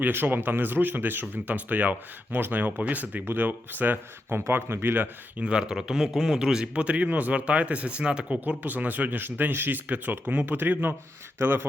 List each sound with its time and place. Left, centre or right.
0.1 s speech: right
5.4 s a man's voice: centre
6.7 s speech: right
8.3 s speech: right